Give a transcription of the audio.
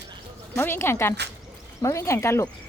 มาวิ่งแข่งกัน มาวิ่งแข่งกันลูก